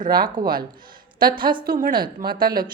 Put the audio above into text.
राख व्हाल. तथास्तु म्हणत माता.